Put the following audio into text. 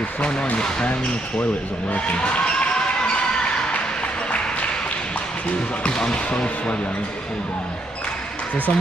It's so annoying, the fan in the toilet isn't working. Because I'm so sweaty, I need to cool down. So someone.